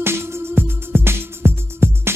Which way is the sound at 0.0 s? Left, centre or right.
Right.